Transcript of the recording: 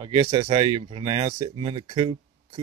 I guess that's how you pronounce it, Minicucci.